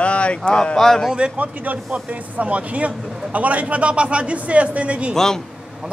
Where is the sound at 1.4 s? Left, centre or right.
Right.